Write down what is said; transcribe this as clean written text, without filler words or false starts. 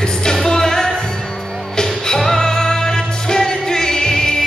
Still fall as hard at 23.